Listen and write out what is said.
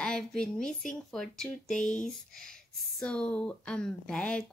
I've been missing for 2 days, so I'm back.